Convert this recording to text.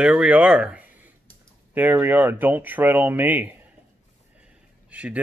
There we are. There we are. Don't tread on me. She did.